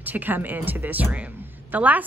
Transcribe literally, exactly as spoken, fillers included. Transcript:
to come into this room. The last